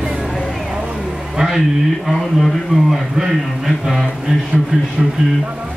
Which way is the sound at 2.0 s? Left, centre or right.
Centre.